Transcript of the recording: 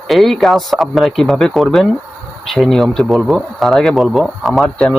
এই কাজ আপনারা কিভাবে করবেন সেই নিয়মটি বলবো। তার আগে বলবো, আমার চ্যানেল।